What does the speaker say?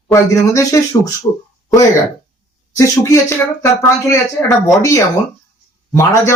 কয়েকদিনের মধ্যে সে সুখ হয়ে গেল। সে শুকিয়ে যাচ্ছে কেন? তার প্রাণ চলে যাচ্ছে। একটা বডি এমন মারা যাওয়া।